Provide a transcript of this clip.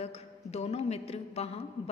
तक दोनों मित्र वहां।